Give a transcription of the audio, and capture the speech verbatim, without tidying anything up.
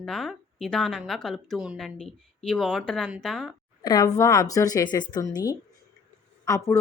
నిదానంగా కలుపుతూ ఉండండి. ఈ వాటర్ అంతా రవ్వ అబ్జర్వ్ చేసేస్తుంది. అప్పుడు.